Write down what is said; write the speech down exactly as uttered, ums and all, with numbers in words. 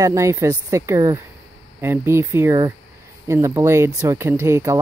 That knife is thicker and beefier in the blade, so it can take a lot.